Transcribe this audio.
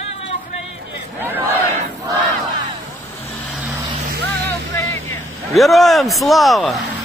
Героям слава!